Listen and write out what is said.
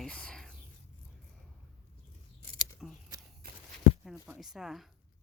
Guys. Meron pang isa.